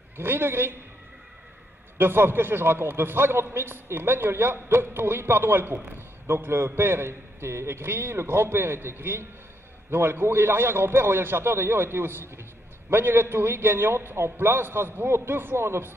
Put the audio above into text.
Gris de gris. De qu'est-ce que je raconte? De Fragrant Mix et Magnolia de Toury, pardon Alco. Donc le père était gris, le grand-père était gris, Don Alco, et l'arrière-grand-père Royal Charter d'ailleurs était aussi gris. Magnolia de Toury gagnante en plat à Strasbourg, deux fois en obstacle.